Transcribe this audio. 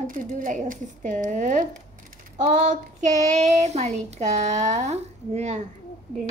To do like your sister. Okay, Malika. Nah, this.